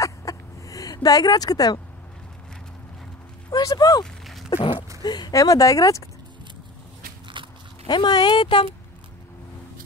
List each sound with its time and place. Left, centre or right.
0.0 s a sound: left
3.4 s speech: left
4.0 s a sound: centre
5.0 s speech: left
5.3 s speech: left
7.3 s biting: right
7.8 s speech: left